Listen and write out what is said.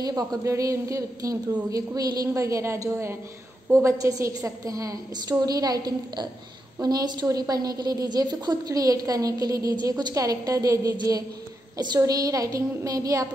Vocabulary उनकी उतनी improve होगी। क्विलिंग वगैरह जो है वो बच्चे सीख सकते हैं। स्टोरी राइटिंग, उन्हें स्टोरी पढ़ने के लिए दीजिए, फिर खुद क्रिएट करने के लिए दीजिए, कुछ कैरेक्टर दे दीजिए। स्टोरी राइटिंग में भी आप।